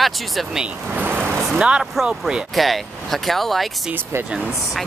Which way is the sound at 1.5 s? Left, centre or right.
Centre.